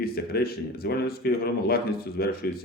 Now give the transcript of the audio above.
Після хрещення з євангельською громогласністю звершується.